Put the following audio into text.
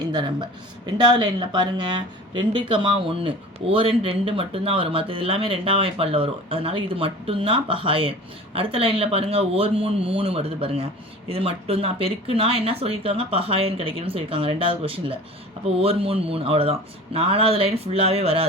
இந்த நம்பர். ரெண்டாவது லைனில் பாருங்கள், 2, 1, ஓ ரெண்டு ரெண்டு மட்டும்தான் வரும், மற்றது எல்லாமே ரெண்டாம் வாய்ப்பாடில் வரும். அதனால் இது மட்டும்தான் பகாயன். அடுத்த லைனில் பாருங்கள், ஓர் மூணு மூணு வருது பாருங்கள், இது மட்டும்தான். பெருக்குனா என்ன சொல்லியிருக்காங்க? பகாயன் கிடைக்கணும்னு சொல்லியிருக்காங்க ரெண்டாவது கொஷினில். அப்போ ஓர் மூணு மூணு, அவ்வளோதான். நாலாவது லைன் ஃபுல்லாகவே வராது.